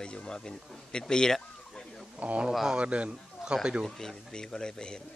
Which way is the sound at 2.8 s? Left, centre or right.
Right.